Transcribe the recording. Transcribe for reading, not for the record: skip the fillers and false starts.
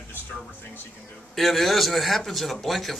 Disturber things he can do. It is, and it happens in a blink of